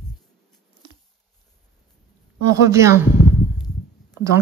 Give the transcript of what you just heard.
On revient dans